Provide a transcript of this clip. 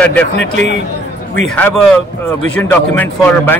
Definitely, we have a vision document for Bank.